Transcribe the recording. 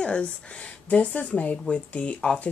This is made with the